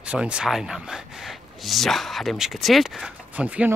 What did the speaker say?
Sollen Zahlen haben. So, hat er mich gezählt. Von 94.